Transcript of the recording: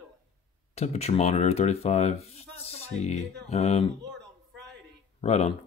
Temperature monitor, 35 C. Right on.